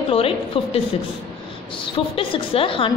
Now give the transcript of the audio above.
Chloride 56. 56-ஐ